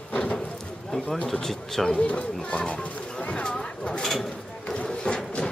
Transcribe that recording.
意外とちっちゃいのかな。